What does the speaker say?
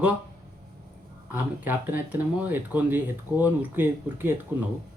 ఆమె క్యాప్టెన్ అయితేనేమో ఎత్తుకొని ఉరికి ఉరికి ఎత్తుకున్నావు.